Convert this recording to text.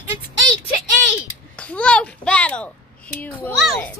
It's 8-8. Close battle. Who will win?